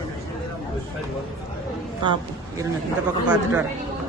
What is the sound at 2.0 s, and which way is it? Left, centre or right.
Speech, centre.